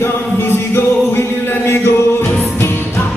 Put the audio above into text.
Come, easy go, will you let me go?